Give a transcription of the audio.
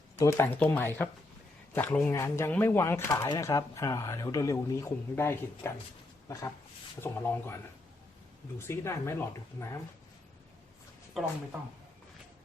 ตัวแต่งตัวใหม่ครับ จากโรงงานยังไม่วางขายนะครับเดี๋ยวเร็วๆนี้คงได้เห็นกันนะครับส่งมาลองก่อน ดูซิได้ไหมหลอดดูดน้ำกล้องไม่ต้อง